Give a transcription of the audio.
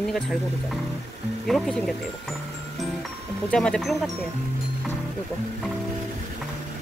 언니가 잘 고르잖아. 이렇게 생겼대, 이렇게. 보자마자 뿅 같대요. 요거.